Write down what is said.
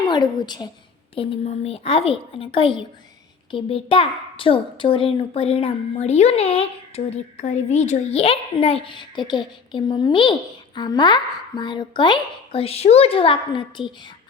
મળવું છે. તેની મમ્મી આવી અને કહ્યું કે બેટા, જો ચોરીનું પરિણામ મળ્યું ને, ચોરી કરવી જોઈએ નહીં. તો કે મમ્મી, આમાં મારો કંઈ કશું જ વાંક નથી.